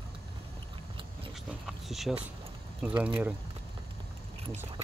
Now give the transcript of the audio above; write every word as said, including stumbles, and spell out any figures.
Так что сейчас замеры несколько.